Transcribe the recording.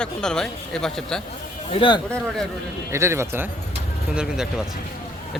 কোনটার ভাই এই বাচ্চাটা? এটারই বাচ্চা না? সুন্দর কিন্তু একটা বাচ্চা।